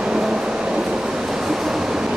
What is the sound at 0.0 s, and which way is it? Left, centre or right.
Train, centre.